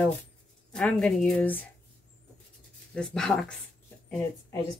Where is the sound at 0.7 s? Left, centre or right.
Centre.